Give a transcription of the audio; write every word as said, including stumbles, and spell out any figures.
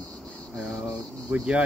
Э, в идеале.